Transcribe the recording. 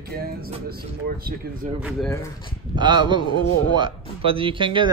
Chickens, and there's some more chickens over there. What? But you can get.